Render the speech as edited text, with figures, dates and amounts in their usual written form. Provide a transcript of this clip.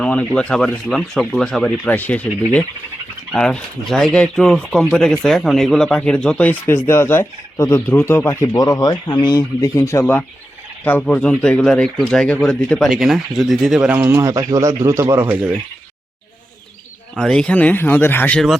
অনেকগুলো খাবার দিয়েছিলাম, সবগুলো খাবারই প্রায় শেষের দিকে। আর জায়গা একটু কম পড়ে গেছে, কারণ এগুলো পাখির যত স্পেস দেওয়া যায় তত দ্রুত পাখি বড় হয়। আমি দেখি ইনশাল্লাহ কাল পর্যন্ত এগুলার একটু জায়গা করে দিতে পারি কিনা। যদি দিতে পারি আমার মনে হয় পাখিগুলো দ্রুত বড় হয়ে যাবে। আর এইখানে আমাদের হাঁসের বাচ্চা।